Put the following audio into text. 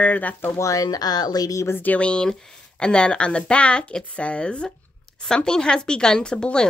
That the one lady was doing. And then on the back, it says, something has begun to bloom.